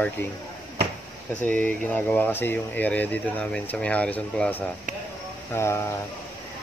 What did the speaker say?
Parking. Kasi ginagawa kasi yung area dito namin sa may Harrison Plaza.